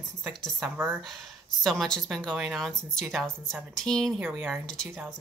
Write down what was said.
Since like December. So much has been going on since 2017. Here we are into 2000.